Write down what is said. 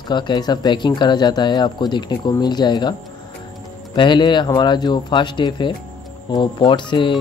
का कैसा पैकिंग करा जाता है आपको देखने को मिल जाएगा। पहले हमारा जो फर्स्ट स्टेप है वो पॉट से।